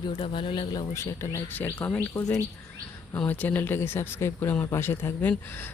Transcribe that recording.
ভিডিওটা ভালো লাগলে অবশ্যই একটা like, share, comment করবেন। আমার চ্যানেলটাকে সাবস্ক্রাইব করে আমার পাশে থাকবেন।